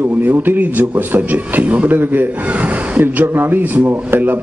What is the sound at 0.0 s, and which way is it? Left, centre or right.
Speech, right.